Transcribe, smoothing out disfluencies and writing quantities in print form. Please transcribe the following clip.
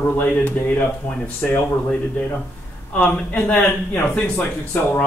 Related data, point of sale related data. And then, you know, things like accelerometers.